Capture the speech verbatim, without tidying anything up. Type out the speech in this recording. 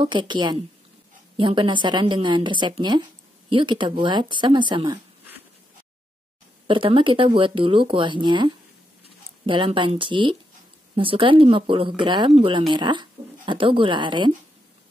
Kekian. Yang penasaran dengan resepnya? Yuk kita buat sama-sama. Pertama kita buat dulu kuahnya. Dalam panci, masukkan lima puluh gram gula merah atau gula aren.